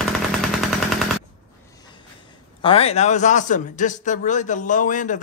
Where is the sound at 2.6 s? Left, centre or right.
Centre.